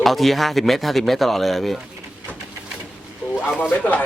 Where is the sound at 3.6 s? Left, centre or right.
Left.